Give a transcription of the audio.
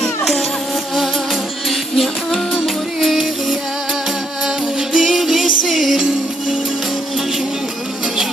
Nha amor é real, debe ser.